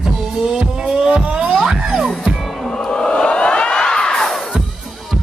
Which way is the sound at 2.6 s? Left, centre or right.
Centre.